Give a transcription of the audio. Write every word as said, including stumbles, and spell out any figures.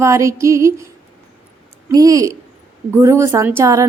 వారికి ఈ గురువు సంచారం.